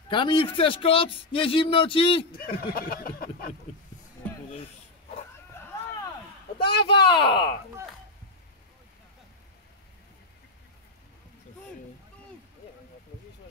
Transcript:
Kamil, chcesz koc? Nie zimno ci? No dawaj!